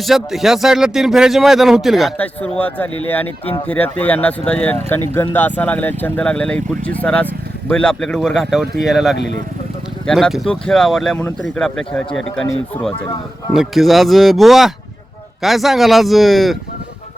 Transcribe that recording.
भविष्यात ह्या साईडला तीन फेऱ्याचे मैदान होतील का? आता सुरुवात झालेली आहे आणि तीन फेऱ्यात ते यांना सुद्धा या ठिकाणी गंध असा लागला, छंद लागलेला आहे. इकडची सरास बैल आपल्याकडे वर घाटावरती यायला लागलेले आहेत. त्यांना तो खेळ आवडलाय म्हणून तर इकडे आपल्या खेळाची या ठिकाणी सुरुवात झालेली आहे. नक्कीच. आज बुवा काय सांगाल आज?